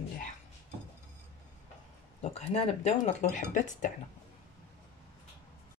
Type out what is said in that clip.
مليحة. دوك هنا نبداو نطلو الحبات تاعنا.